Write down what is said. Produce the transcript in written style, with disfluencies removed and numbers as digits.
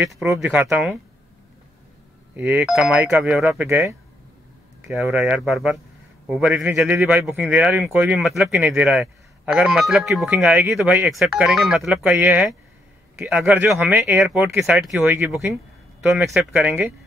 With proof दिखाता हूँ। ये कमाई का ब्यौरा पे गए, क्या हो रहा है यार बार बार। ऊबर इतनी जल्दी जल्दी भाई बुकिंग दे रहा है, लेकिन कोई भी मतलब की नहीं दे रहा है। अगर मतलब की बुकिंग आएगी तो भाई एक्सेप्ट करेंगे। मतलब का ये है कि अगर जो हमें एयरपोर्ट की साइड की होएगी बुकिंग तो हम एक्सेप्ट करेंगे।